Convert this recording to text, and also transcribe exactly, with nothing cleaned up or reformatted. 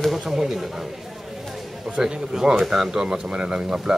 De cosas muy lindas también. No sé, supongo que estarán todos más o menos en la misma plaza.